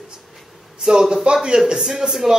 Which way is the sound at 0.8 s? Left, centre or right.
Centre.